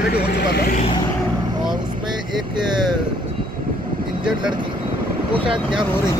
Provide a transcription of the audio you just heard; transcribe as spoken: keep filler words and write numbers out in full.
Already हो चुका था और उसमें एक इंजर्ड लड़की वो शायद यहाँ रो रही थी।